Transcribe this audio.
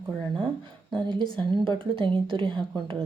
ಹಾಕೊಳ್ಳೋಣ. ನಾನಿಲ್ಲಿ ಸಣ್ಣ ಬಟ್ಲು ತೆಂಗಿನ ತುರಿ ಹಾಕ್ಕೊಂಡಿರೋದು.